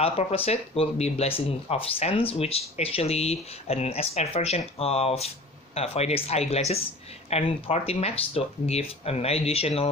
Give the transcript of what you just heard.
All-purpose set will be Blessing of Sense, which actually an SR version of Phoenix Eyeglasses, and Party Max to give an additional